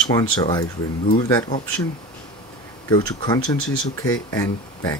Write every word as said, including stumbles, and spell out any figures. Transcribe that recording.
One, so I remove that option, go to content is okay and back.